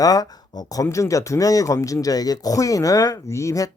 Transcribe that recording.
검증자 두 명의 검증자에게 코인을 위임했다.